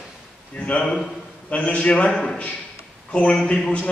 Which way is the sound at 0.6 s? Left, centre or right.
Left.